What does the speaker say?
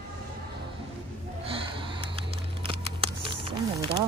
$7.